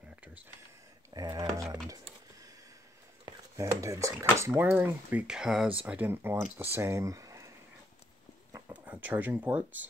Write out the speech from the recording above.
Connectors. And then did some custom wiring because I didn't want the same charging ports.